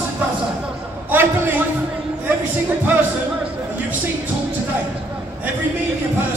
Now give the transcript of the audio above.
Does that. I believe every single person that you've seen talk today, every media person.